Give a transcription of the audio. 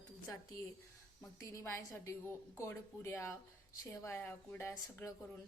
तू जातीये. मग तिने माझ्यासाठी गोड पुऱ्या, शेवया, कुरड्या सगळं करून.